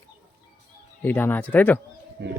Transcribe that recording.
এই ডানা আছে, তাই তো? হুম।